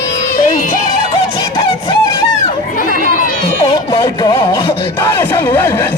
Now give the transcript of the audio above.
¿En serio, Cuchita? ¿En serio? Oh my God. Dale, Sammy, dale, dale.